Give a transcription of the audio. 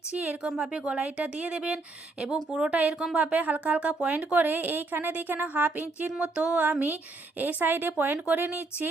এরকমভাবে গলাইটা দিয়ে দেবেন এবং পুরোটা এরকমভাবে হালকা হালকা পয়েন্ট করে এইখানে দেখে না হাফ ইঞ্চির মতো আমি এই সাইডে পয়েন্ট করে নিচ্ছি।